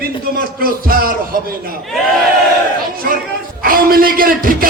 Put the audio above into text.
বিন্দুমাত্র ছাড় হবে না। আওয়ামী লীগের ঠিকা।